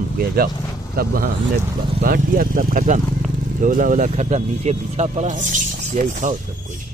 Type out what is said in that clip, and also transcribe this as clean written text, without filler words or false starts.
हो गया, जाओ सब वहाँ हमने बांट दिया, सब खत्म, झोला वोला खत्म, नीचे बिछा पड़ा है, यही खाओ सब कोई।